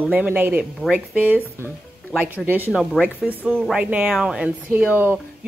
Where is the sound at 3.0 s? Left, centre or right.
Centre.